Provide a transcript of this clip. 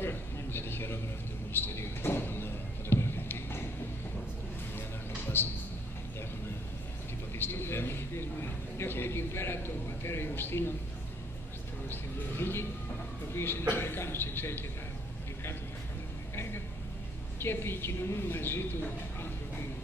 Για το χειρόγραφο του μοναστηρίου έχουν φωτογραφηθεί για να έχουν τυπωθεί στο film. Έχουμε εκεί πέρα τον πατέρα Ιουστίνο στη Διαθήκη, ο οποίος είναι Αμερικάνος και ξέρει και τα αγγλικά του, τα αμερικάνικα, και επικοινωνούν μαζί του άνθρωποι.